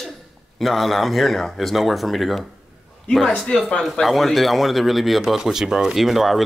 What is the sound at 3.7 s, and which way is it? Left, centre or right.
Speech, centre.